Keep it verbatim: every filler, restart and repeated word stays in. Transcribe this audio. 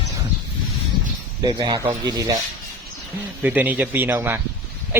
เดินไปหาของกินอีกแล้ว หรือตัวนี้จะปีนออกมา